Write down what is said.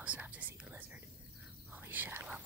Close enough to see the lizard. Holy shit, I love